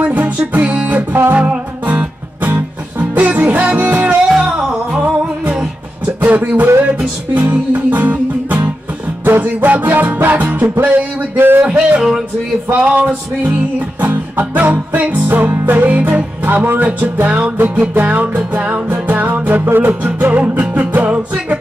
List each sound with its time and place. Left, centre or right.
0.0 s music: right
4.4 s music: centre
6.2 s music: right
11.3 s speech: right
11.6 s music: right